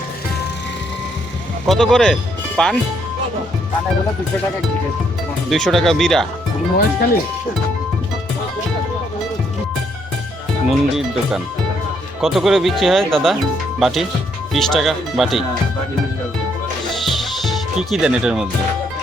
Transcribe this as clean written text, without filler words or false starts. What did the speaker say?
কত করে পান? 200 টাকা বিড়া। মন্দির দোকান। কত করে বিক্রি হয় দাদা বাটি? 20 টাকা বাটি। কি কি দেন এটার মধ্যে?